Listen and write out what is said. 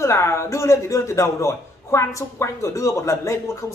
Là đưa lên thì đưa lên từ đầu rồi, khoan xung quanh rồi đưa một lần lên luôn không.